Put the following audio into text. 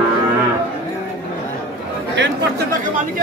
10% টাকা মালিক।